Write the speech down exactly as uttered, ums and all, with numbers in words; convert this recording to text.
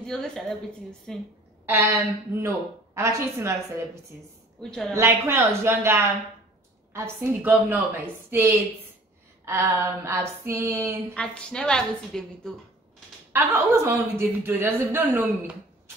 The only celebrity you've seen? Um, no. I've actually seen other celebrities. Which other? Like when I was younger, I've seen the governor of my state. Um, I've seen. I never even see Davido. I've always one with Davido. Does Davido know me?